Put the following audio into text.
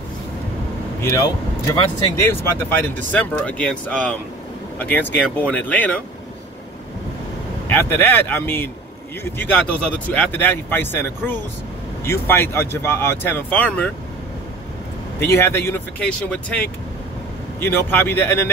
You know, Gervonta Tank Davis is about to fight in December against Gamboa in Atlanta. After that, I mean, if you got those other two, after that, he fights Santa Cruz. You fight Tevin Farmer. Then you have that unification with Tank. You know, probably the end of